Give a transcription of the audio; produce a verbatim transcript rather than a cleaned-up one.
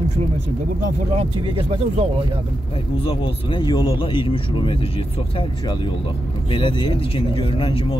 Kilometrdə. Buradan fırlanıb T V-yə keçməkdən uzaq olar yəqin. Hə, uzaq olsun, yol ola iyirmi kilometr get. Çox təhlükəli yolda. Belə deyildi ki, indi görünən kimi.